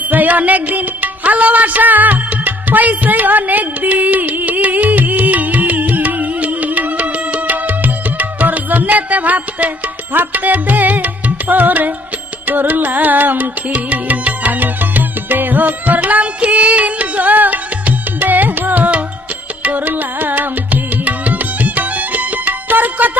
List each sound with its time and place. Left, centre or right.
0.1 s music: right